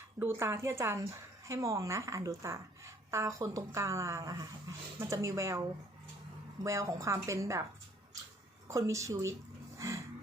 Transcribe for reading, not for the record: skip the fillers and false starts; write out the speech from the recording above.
ดูตาที่อาจารย์ให้มองนะอ่านดูตา ตาคนตรงกลางอะค่ะ มันจะมีแวว แววของความเป็นแบบ คนมีชีวิต